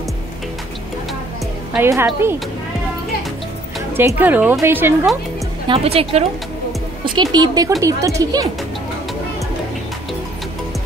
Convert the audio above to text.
Are you happy? Check करो patient को, यहाँ पे चेक करो, उसके टीथ देखो, टीथ तो ठीक है।